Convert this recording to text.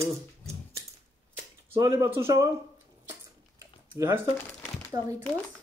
So, lieber Zuschauer, wie heißt der? Doritos.